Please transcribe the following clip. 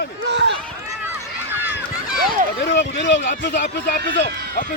자, 내려가고 내려가고 앞에서 앞에서 앞에서 앞에서.